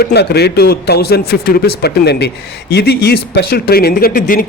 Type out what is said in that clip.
నాకు rate 1050 rupees పట్టిందండి. ఇది ఈ స్పెషల్ ట్రైన్, ఎందుకంటే దీనికి